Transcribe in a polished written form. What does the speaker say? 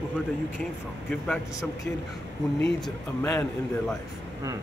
Neighborhood that you came from. Give back to some kid who needs a man in their life.